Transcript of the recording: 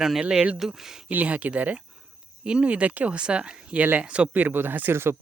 ಎಲ್ಲ ಎಳೆದು ಇಲ್ಲಿ ಹಾಕಿದ್ದಾರೆ. ಇನ್ನು ಇದಕ್ಕೆ ಹೊಸ ಎಲೆ ಸೊಪ್ಪು ಇರ್ಬೋದು, ಹಸಿರು ಸೊಪ್ಪು.